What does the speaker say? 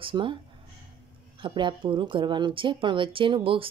બોક્સમાં આપણે આ પૂરું કરવાનું છે, પણ વચ્ચેનું બોક્સ.